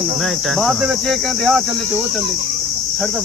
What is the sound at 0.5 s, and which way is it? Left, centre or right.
Speech, centre.